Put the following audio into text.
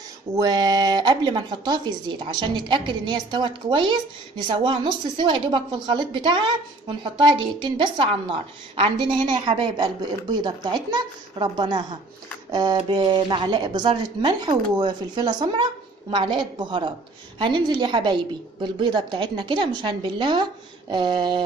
وقبل ما نحطها في الزيت عشان نتأكد ان هي استوت كويس، نسويها نص سوا يا دوبك في الخليط بتاعها، ونحطها دقيقتين بس على النار. عندنا هنا يا حبايب قلبي البيضة بتاعتنا ربناها بمعلقه بذرة ملح وفلفله سمراء ومعلقة بهارات. هننزل يا حبايبي بالبيضه بتاعتنا كده، مش هنبلها.